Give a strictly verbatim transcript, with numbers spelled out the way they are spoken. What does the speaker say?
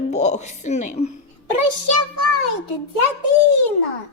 Бог з ним. Прощавайте, дядино.